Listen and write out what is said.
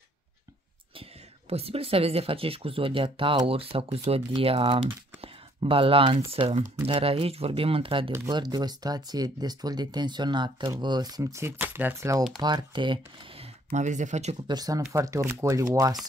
Posibil să aveți de face și cu zodia Taur sau cu zodia Balanță, dar aici vorbim într-adevăr de o situație destul de tensionată. Vă simțiți, dați la o parte, mă aveți de face cu o persoană foarte orgolioasă.